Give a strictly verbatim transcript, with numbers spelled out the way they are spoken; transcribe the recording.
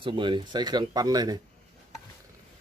ซุมื้อนี่ใส่เครื่องปั่นเลยนี่